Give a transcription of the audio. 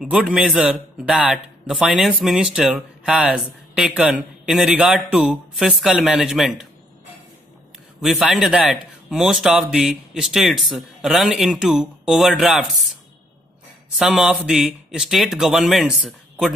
Good measure that the finance minister has taken in regard to fiscal management. We find that most of the states run into overdrafts. Some of the state governments could